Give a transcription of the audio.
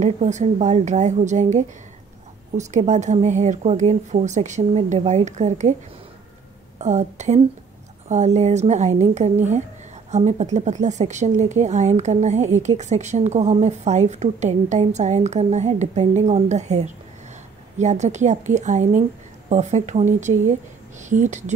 100% बाल ड्राई हो जाएंगे। उसके बाद हमें हेयर को अगेन 4 सेक्शन में डिवाइड करके थिन लेयर्स में आयनिंग करनी है। हमें पतले पतला सेक्शन लेके आयन करना है। एक एक सेक्शन को हमें 5 to 10 times iron करना है depending on the hair. याद रखिए आपकी आयनिंग परफेक्ट होनी चाहिए। हीट जो